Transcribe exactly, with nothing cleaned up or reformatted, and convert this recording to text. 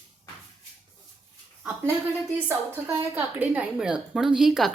आपल्याकडे ती साऊथकाय काकडी नाही मिळत, म्हणून ही काकडी.